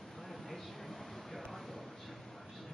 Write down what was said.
Planet History. Yeah, I thought.